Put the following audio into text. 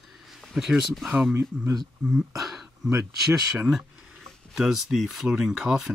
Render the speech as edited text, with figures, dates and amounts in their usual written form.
Look, here's how Magician does the floating coffin.